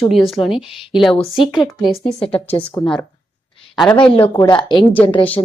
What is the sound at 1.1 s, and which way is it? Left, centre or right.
Speech, left.